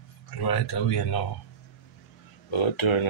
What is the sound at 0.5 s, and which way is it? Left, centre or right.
Speech, left.